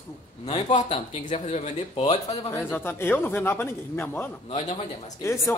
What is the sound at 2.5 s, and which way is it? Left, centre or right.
Speech, centre.